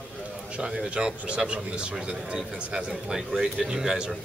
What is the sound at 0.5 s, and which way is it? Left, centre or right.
Speech, right.